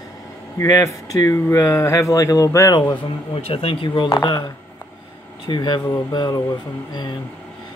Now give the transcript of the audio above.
You have to have like a little battle with them, which I think you roll the die to have a little battle with them, and